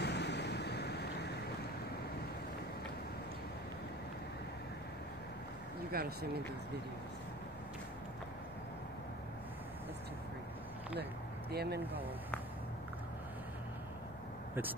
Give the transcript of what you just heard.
You gotta show me these videos. That's too freaky. Look, dim and gold. It's